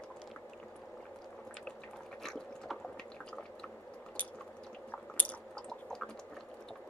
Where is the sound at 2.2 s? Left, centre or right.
Centre.